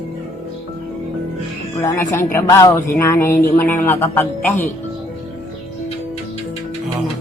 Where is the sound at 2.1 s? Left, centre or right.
Centre.